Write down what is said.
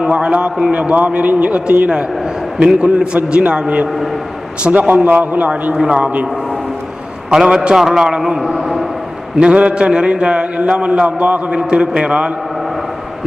وعلى كل ضامر يأتين من كل فج عميق. صدق الله العلي العظيم. அளவற்ற அருளாளனும் நிகரற்ற நிறைந்த எல்லாமல்ல அல்லாஹுவின் திருப்பெயரால்.